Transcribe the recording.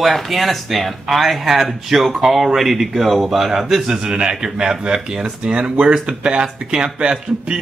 Afghanistan. I had a joke all ready to go about how this isn't an accurate map of Afghanistan. Where's the Camp Bastion?